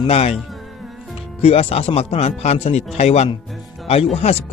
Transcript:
นาย คืออาสาสมัครทหารพรานสนิทชัยวัน อายุ